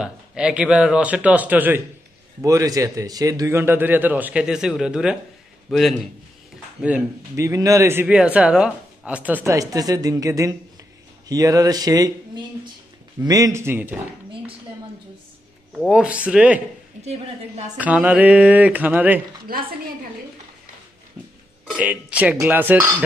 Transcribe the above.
একেবারে রসে toss toss হই বই রয়েছে এতে, সে 2 ঘন্টা ধরে এত রস খাইতেছে উড়ে দূরে, বুঝেননি? বুঝলেন, বিভিন্ন রেসিপি আছে আরো আস্তে আস্তে আসতেছে দিনকে দিন। হিয়ার সেই মিন্ট নিয়ে এটা mint lemon juice. ওপস রে, এটা এবারে গ্লাসে খানা রে, খানা রে, গ্লাসে নিয়ে ঢালি। আচ্ছা গ্লাসের।